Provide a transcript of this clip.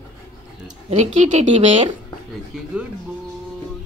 Ricky teddy bear. Ricky good boy.